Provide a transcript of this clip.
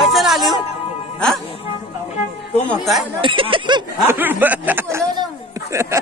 कशाला आली हो? हा? तो म्हणताय.